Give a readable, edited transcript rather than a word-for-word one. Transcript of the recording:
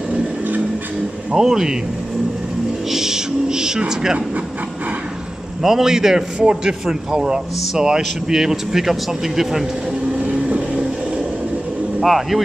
Holy shoots again. Normally there are 4 different power-ups, so I should be able to pick up something different. Ah, here we